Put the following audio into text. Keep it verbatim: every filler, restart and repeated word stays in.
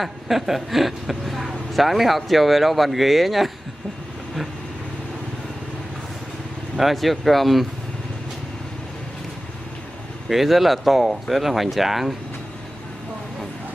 Sáng đi học chiều về lau bàn ghế nhá. Đó, chiếc um, ghế rất là to, rất là hoành tráng.